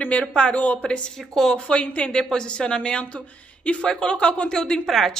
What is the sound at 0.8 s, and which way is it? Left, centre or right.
A woman's voice, left.